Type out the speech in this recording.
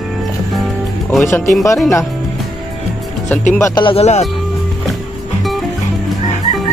O, isang timba rin ah. Isang timba talaga lahat.